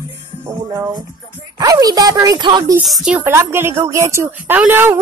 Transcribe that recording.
Oh no. I remember he called me stupid. I'm gonna go get you. Oh no.